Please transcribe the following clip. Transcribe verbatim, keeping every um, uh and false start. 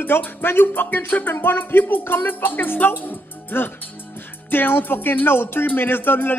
Though. Man, you fucking tripping, boy. Them people coming fucking slow. Look, they don't fucking know. Three minutes.